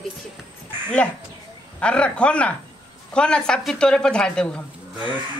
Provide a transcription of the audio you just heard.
ले अरे खो ना, खो ना, सब चीज तोरे पर झाड़ देबू हम।